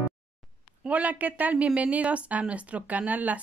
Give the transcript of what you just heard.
Hola, ¿qué tal? Bienvenidos a nuestro canal La